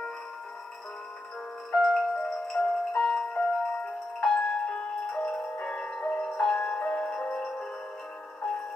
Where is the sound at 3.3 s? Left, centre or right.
Centre.